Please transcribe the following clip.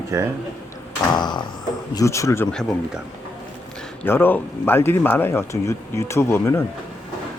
이렇게 유추를 좀 해봅니다. 여러 말들이 많아요. 좀 유튜브 보면은.